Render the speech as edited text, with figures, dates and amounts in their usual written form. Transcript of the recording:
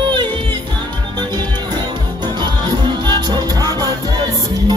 Kyokka amagezi.